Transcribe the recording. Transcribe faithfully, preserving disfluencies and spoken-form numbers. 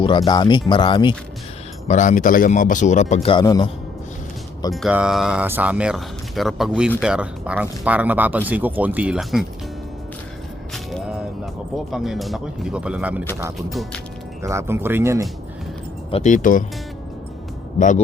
Dami, marami. Marami talaga mga basura pagka ano, no? Pagka summer. Pero pag winter, parang parang napapansin ko konti lang. Yan, ako po, Panginoon. Ako, hindi pa pala namin itatapon to. Itatapon ko rin yan eh. Pati ito, bago.